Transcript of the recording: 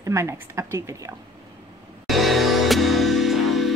In my next update video.